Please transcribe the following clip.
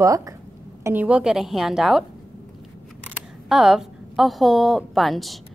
Book, and you will get a handout of a whole bunch